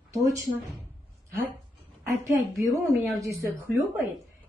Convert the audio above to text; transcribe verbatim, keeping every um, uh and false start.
Точно. А, опять беру, у меня здесь вот хлюпает.